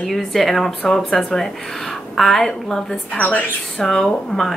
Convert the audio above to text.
Used it and I'm so obsessed with it. I love this palette so much.